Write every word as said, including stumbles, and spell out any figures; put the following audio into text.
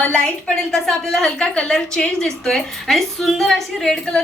Light पडेल तसा आपल्याला हलका कलर चेंज दिसतोय आणि सुंदर अशी रेड कलर.